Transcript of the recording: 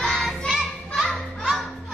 Ho, ho.